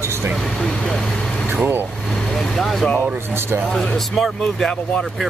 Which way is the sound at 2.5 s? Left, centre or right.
Centre.